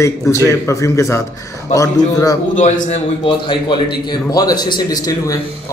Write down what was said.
एक दूसरे परफ्यूम के साथ। और दूसरा ऊद ऑयल्स हैं वो भी बहुत हाई क्वालिटी के हैं, बहुत अच्छे से डिस्टिल हुए हैं।